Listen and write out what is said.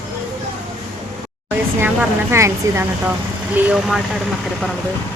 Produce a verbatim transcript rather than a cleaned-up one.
ഞാൻ പറഞ്ഞ ഫാൻസി ഇതാണ് കേട്ടോ, ലിയോ മാർട്ടാണ്, മക്കരപ്പറമ്പ്.